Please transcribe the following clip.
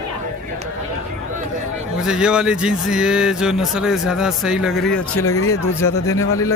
मुझे ये वाली जीन्स, ये जो नस्ल है ज़्यादा सही लग रही है, अच्छी लग रही है, दूध ज़्यादा देने वाली लग।